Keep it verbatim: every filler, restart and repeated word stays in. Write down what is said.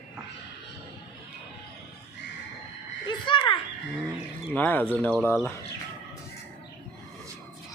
दिसला का? हम्म, नाही अजून एवढा आला.